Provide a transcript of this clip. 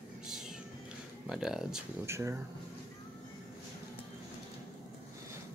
My dad's wheelchair.